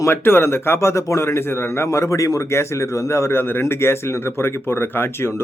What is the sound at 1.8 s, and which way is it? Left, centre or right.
Speech, left.